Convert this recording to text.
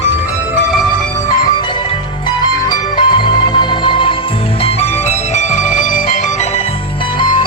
(no speech)